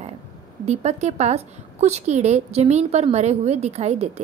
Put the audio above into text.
है। दीपक के पास कुछ कीड़े जमीन पर मरे हुए दिखाई देते।